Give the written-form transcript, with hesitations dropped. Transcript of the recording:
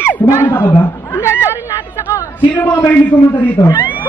Kumakanta ka ba? Hindi, Daryl Natis ako. Sino mga mahilig kumanta dito?